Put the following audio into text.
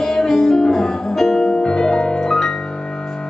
In love.